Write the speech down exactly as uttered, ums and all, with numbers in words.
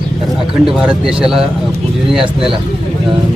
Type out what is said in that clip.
कारण अखंड भारत देशाला अ, पूजनीय असलेला अ,